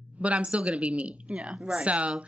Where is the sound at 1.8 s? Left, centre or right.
Right.